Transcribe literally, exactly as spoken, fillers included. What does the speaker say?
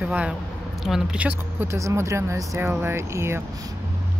Успеваю. Вон, прическу какую-то замудренную сделала и.